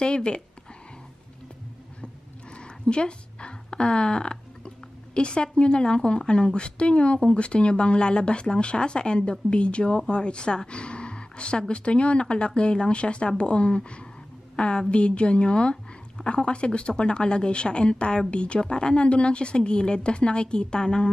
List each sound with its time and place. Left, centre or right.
0.0 s a woman's voice: left
2.5 s a woman's voice: left